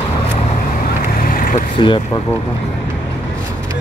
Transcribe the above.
Kako si lijepa, Goga.